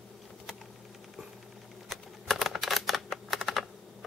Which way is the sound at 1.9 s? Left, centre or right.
Centre.